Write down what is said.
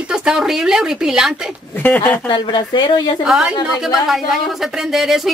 Esto está horrible, horripilante. Hasta el brasero ya se lo están Ay, no, qué barbaridad, yo no sé prender eso.